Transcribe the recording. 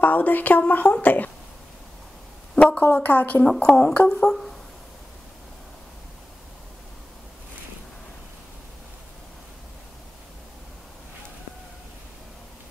Powder, que é o marrom terra. Vou colocar aqui no côncavo.